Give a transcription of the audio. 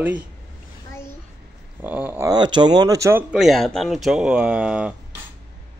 Oli. Oh, aja ngono, Jo, kelihatan, Jo. Wah.